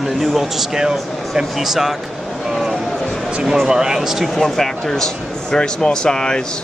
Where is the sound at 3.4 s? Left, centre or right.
Centre.